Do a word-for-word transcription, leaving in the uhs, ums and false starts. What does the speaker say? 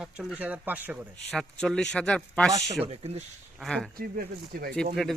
সাতচল্লিশ হাজার পাঁচশো করে। সাতচল্লিশ হাজার পাঁচশো। করে, কিন্তু হ্যাঁ। চিপ রেটে দিচ্ছি ভাই। চিপ রেটে।